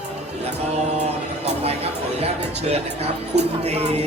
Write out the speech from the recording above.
แล้วก็ลำดับต่อไปครับขออนุญาตเรียนเชิญนะครับ คุณเน